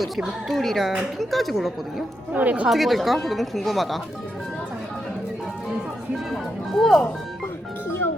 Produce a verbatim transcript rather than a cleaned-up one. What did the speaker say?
이렇게 목도리랑 핀까지 골랐거든요. 우리 가보자. 어떻게 될까? 너무 궁금하다. 우와. 귀여워.